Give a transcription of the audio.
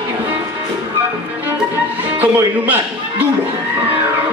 Como inhumano, duro.